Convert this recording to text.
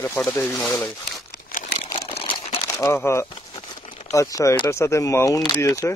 এটা ফাটাতে হেভি মজা লাগে। আহা, আচ্ছা, এটার সাথে মাউন্ট দিয়েছে।